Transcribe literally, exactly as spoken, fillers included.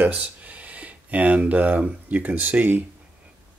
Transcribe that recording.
This, and um, you can see.